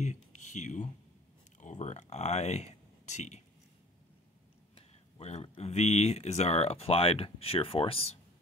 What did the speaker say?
VQ over IT, where V is our applied shear force.